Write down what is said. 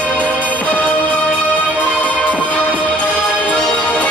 (no speech)